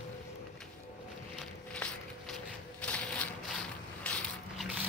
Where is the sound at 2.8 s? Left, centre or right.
Centre.